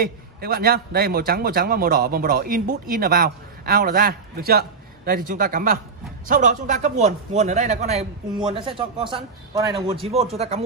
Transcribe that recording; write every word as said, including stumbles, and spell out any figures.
Các bạn nhá. Đây màu trắng, màu trắng và màu đỏ, và màu đỏ input, in là vào, out là ra, được chưa? Đây thì chúng ta cắm vào. Sau đó chúng ta cấp nguồn. Nguồn ở đây là con này nguồn nó sẽ cho có sẵn. Con này là nguồn chín vôn, chúng ta cắm.